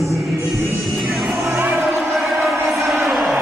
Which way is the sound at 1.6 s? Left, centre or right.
Right.